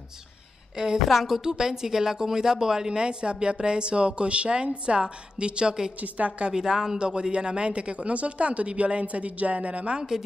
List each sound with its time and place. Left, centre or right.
0.7 s speech: right
1.0 s a woman's voice: centre
1.4 s speech: right
3.0 s speech: right
5.9 s a woman's voice: right
6.5 s speech: right